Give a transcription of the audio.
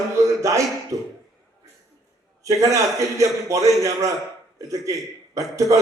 দায়িত্ব। সেখানে আজকে যদি আপনি বলেন যে আমরা এটাকে ব্যর্থ করার।